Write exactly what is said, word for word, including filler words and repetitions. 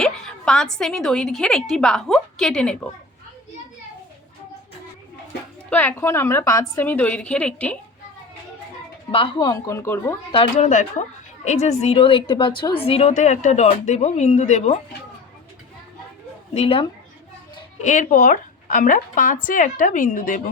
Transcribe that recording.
পাঁচ সেমি দৈর্ঘ্যের একটি বাহু কেটে নেব। তো এখন আমরা পাঁচ সেমি দৈর্ঘ্যের একটি বাহু অঙ্কন করব। তার জন্য দেখো, এই যে জিরো দেখতে পাচ্ছ, জিরোতে একটা ডট দেব, বিন্দু দেব, দিলাম। এরপর আমরা পাঁচে একটা বিন্দু দেব।